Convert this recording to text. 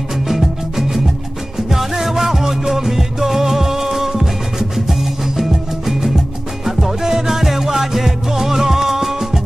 Nyane wa hɔn jo mi do. Azɔ̌ ɖé ná lɛ́ wa nyɛ gɔ́n lɔ.